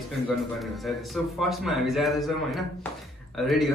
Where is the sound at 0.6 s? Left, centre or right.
Centre.